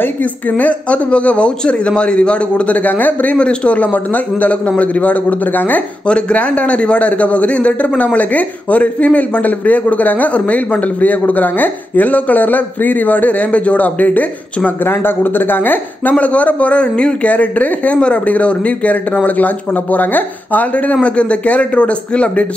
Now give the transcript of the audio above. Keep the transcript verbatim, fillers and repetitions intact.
Bike skin, அது போக voucher, இது மாதிரி ரிவார்டு கொடுத்துருக்காங்க. பிரைமரி ஸ்டோரில் மட்டும்தான் இந்த அளவுக்கு நம்மளுக்கு ரிவார்டு கொடுத்துருக்காங்க. ஒரு கிராண்டான ரிவார்டாக இருக்க போகுது. இந்த ட்ரிப் நம்மளுக்கு ஒரு ஃபீமேல் பண்டல் ஃப்ரீயாக கொடுக்குறாங்க, ஒரு மெயில் பண்டல் ஃப்ரீயாக கொடுக்குறாங்க. எல்லோ கலரில் ஃப்ரீ ரிவார்டு ரேம்பேஜோட அப்டேட்டு சும்மா கிராண்டாக கொடுத்துருக்காங்க. நம்மளுக்கு வர போகிற new character hammer அப்படிங்கிற ஒரு நியூ கேரக்டர் நம்மளுக்கு லான்ச் பண்ண போகிறாங்க. ஆல்ரெடி நம்மளுக்கு இந்த கேரக்டரோட ஸ்கில் அப்டேட்.